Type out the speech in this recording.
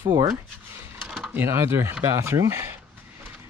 Four in either bathroom.